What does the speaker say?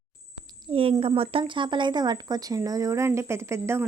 ఇంకా మొత్తం చేపలు అయితే పట్టుకొచ్చిండు చూడండి, పెద్ద పెద్దగా.